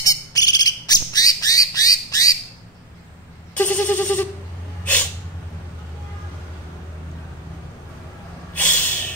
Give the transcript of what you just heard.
(no speech)